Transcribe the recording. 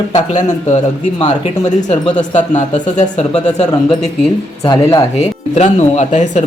टाकल्यानंतर अगदी मार्केटमधील सरबत असतात ना, तसंच या सरबताचा रंग देखील झालेला आहे. मित्रांनो, आता हे सरबत.